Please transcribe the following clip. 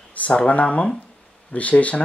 సర్వనామం, విశేషణం.